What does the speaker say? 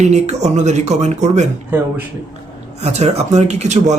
Clinic অন্যদের recommend করবেন? হ্যাঁ, অবশ্যই। আচ্ছা, আপনার কি কিছু বলার?